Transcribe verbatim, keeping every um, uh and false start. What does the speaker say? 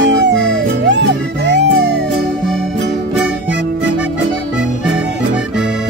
(no speech)